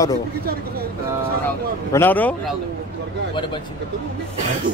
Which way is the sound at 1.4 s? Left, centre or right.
Centre.